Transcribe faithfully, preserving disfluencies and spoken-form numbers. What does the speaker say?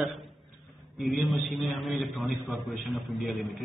E V M मशीनें हमें Electronics Corporation of India Limited।